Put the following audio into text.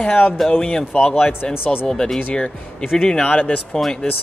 Have the OEM fog lights, the install's a little bit easier. If you do not at this point, this